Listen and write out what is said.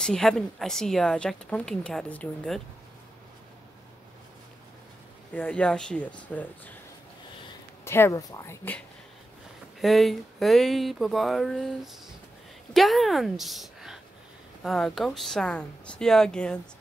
See Heaven. I see Jack the Pumpkin Cat is doing good. Yeah, she is. Terrifying. Hey, hey, Papyrus. Gans! Go Sans. Yeah, Gans.